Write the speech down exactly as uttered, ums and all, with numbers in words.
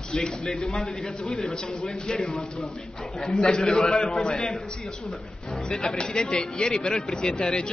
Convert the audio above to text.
Le, le domande di Piazza Pulita le facciamo volentieri in un altro momento. O comunque se le vuole fare il Presidente, sì, assolutamente. Senta Presidente, ieri però il Presidente della Regione